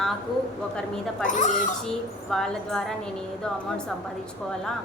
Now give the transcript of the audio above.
నాకు ఒకరి మీద పడి ఏడ్చి వాళ్ళ ద్వారా నేను ఏదో అమౌంట్ సంపాదించుకోవాలా.